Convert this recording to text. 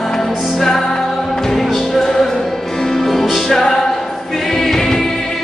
Salvation, whom shall I fear?